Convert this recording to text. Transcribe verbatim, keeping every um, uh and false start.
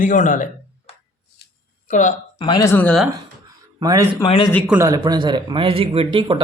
కిందికి ఉండాలి. ఇక్కడ మైనస్ ఉంది కదా, మైనస్ మైనస్ దిక్కు ఉండాలి. ఎప్పుడైనా సరే మైనస్ దిక్కు పెట్టి కొట్టాలి.